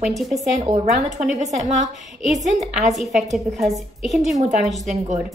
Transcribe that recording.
20% or around the 20% mark isn't as effective because it can do more damage than good.